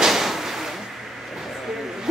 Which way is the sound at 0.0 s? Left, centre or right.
Centre.